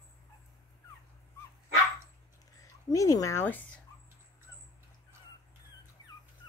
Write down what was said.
Minnie Mouse.